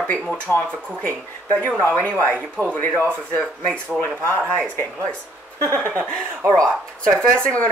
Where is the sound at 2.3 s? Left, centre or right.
Centre.